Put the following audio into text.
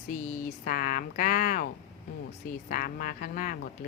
439โอ้43 มาข้างหน้าหมดเลย